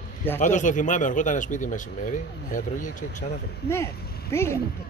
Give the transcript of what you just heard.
Πάντως το θυμάμαι, ερχόταν σπίτι μεσημέρι, έτρωγε και ξανάφευγε. Ναι, πήγαινε.